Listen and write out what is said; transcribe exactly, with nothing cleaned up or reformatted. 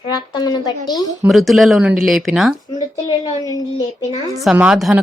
రక్తమును బట్టి మృతులలో నుండి లేపిన మృతులలో నుండి లేపిన సమాధాన.